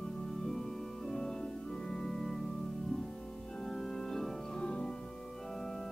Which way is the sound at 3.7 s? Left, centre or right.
Centre.